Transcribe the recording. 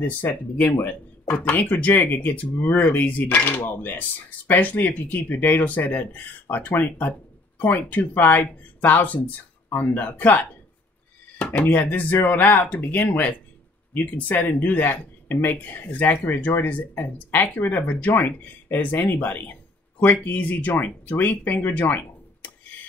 This set to begin with. With the Incra jig, it gets real easy to do all this, especially if you keep your dado set at 0.25 thousandths on the cut, and you have this zeroed out to begin with. You can set and do that and make as accurate of a joint as anybody. Quick, easy joint, three-finger joint.